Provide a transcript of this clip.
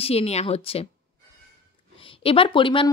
মিশিয়ে নেওয়া হচ্ছে। এবার পরিমাণ।